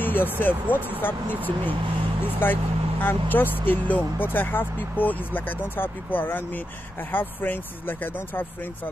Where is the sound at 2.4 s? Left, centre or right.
Left.